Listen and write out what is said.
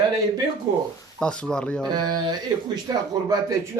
Yani bê ku Nasıl var yani? Ê ku işte gurbetê çûne.